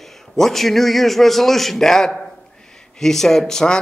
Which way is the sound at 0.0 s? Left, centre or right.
Centre.